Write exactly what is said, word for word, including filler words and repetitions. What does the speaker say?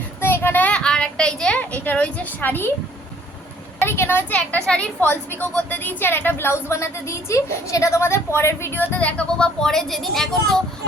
তো এখানে আর একটা এই যে এটা রয়েছে শাড়ি, শাড়ি কেনা হয়েছে। একটা শাড়ির ফলস পিকো করতে দিয়েছি আর একটা ব্লাউজ বানাতে দিয়েছি, সেটা তোমাদের পরের ভিডিওতে দেখাবো বা পরে যেদিন। এখন তো।